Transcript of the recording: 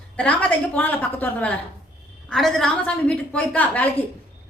ராமாதா இங்கே போனால பக்கத்து வேலை. அடுத்து ராமசாமி வீட்டுக்கு போயிருக்கா வேலைக்கு.